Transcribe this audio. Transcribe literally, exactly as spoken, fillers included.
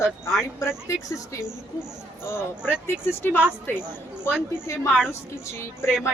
आणि प्रत्येक सिस्टीम ही खूप अ, प्रत्येक सिस्टीम असते, पण तिथे माणुसकीची, प्रेमा.